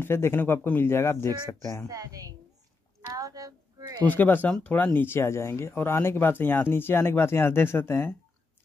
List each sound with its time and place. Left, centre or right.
0.0 s speech: left
1.9 s a woman's voice: right
3.1 s a sound: right
4.0 s speech: left